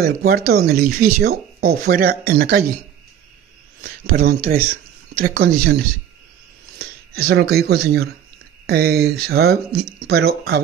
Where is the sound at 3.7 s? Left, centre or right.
Right.